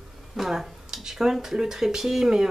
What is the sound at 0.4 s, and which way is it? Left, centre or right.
Speech, centre.